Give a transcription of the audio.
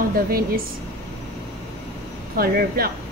The vein is color black.